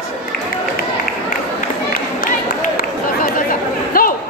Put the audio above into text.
No!